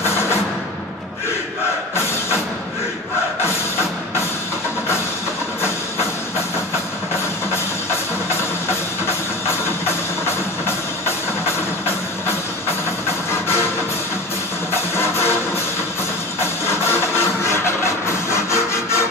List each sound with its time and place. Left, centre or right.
9.0 s music: left
15.0 s music: left
16.6 s music: left